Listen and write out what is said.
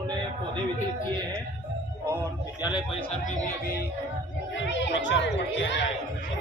ने पौधे वितरित किए हैं और विद्यालय परिसर में भी अभी वृक्षारोपण किया जाएगा।